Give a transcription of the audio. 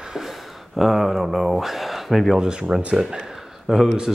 I don't know. Maybe I'll just rinse it. The hose is